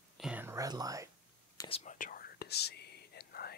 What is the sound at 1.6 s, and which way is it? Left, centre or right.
Whispering, left.